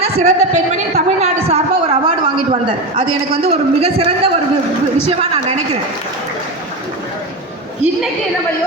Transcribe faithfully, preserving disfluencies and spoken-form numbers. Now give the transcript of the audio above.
சிறந்த பெண்மணி தமிழ்நாடு சார்பாக ஒரு அவார்டு வாங்கிட்டு வந்தார். அது எனக்கு வந்து ஒரு மிக சிறந்த ஒரு வி- விஷயமா நான் நினைக்கிறேன். இன்னைக்கு நம்ம.